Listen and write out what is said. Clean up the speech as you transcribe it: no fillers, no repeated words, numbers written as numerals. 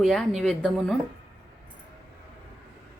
या नैवेद्य म्हणून.